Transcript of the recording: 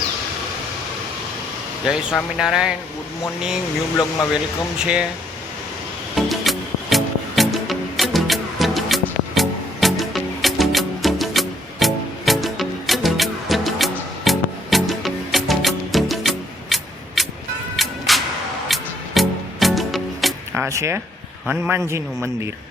જય Swaminarayan, good morning, new બ્લોગમાં welcome છે. આ છે હનુમાનજીનું મંદિર.